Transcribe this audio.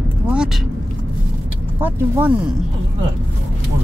What you want? I don't know.